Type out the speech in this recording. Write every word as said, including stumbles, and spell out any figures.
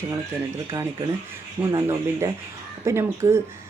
ങ്ങളൊക്കെയാണ് ഇത് കാണിക്കണത് മൂന്നാം നോമ്പിന്റെ. അപ്പം നമുക്ക്.